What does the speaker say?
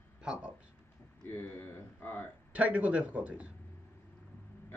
Pop-ups. Yeah. All right. Technical difficulties.